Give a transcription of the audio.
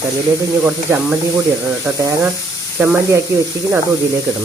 അതിലേക്ക് ഇനി കുറച്ച് ചമ്മന്തിയും കൂടി ഇടണം കേട്ടോ. തേങ്ങ ചമ്മന്തിയാക്കി വെച്ചിരിക്കുന്ന അതും ഇതിലേക്ക് ഇടണം.